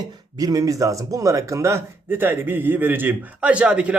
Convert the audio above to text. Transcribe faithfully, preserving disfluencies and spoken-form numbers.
bilmemiz lazım. Bunlar hakkında detaylı bilgiyi vereceğim. Aşağıdakiler